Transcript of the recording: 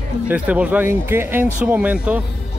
Este Volkswagen que en su momento